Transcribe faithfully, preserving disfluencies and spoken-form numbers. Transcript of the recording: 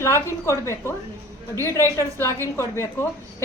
Login ಕೊಡಬೇಕು, deed writers login ಕೊಡಬೇಕು.